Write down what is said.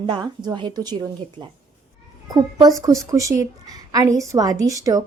कांदा जो आहे तो चिरून घेतला आहे. खूपच खुसखुशीत आणि स्वादिष्ट.